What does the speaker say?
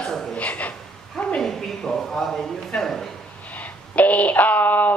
That's okay, that's okay. How many people are there in your family? They are.